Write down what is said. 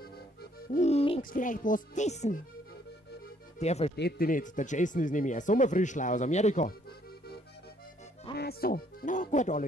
Möcht's vielleicht was essen? Der versteht dich net. Der Jason is nämlich ein Sommerfrischler aus Amerika. Ach so, na gut, alle.